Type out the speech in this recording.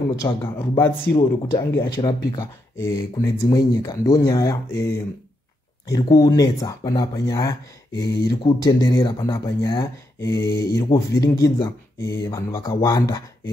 Kunotsvaga rubatsiro rwekuti ange achirapika kune dzimwe nyika. Ndo nyaya iri kunetsa panapa, nyaya iri kutenderera panapa, nyaya iri kuvhiringidza vanhu vakawanda.